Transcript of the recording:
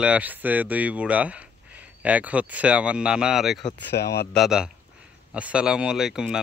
আসছে দুই বুড়া, এক হচ্ছে আমার নানা আর এক হচ্ছে আমার দাদা। আসসালামু আলাইকুম।